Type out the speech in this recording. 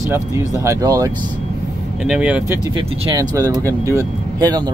Enough to use the hydraulics, and then we have a 50-50 chance whether we're going to do it, hit on the